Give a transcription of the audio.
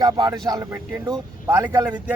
పాఠశాలలు పెట్టిండు. బాలికల విద్య.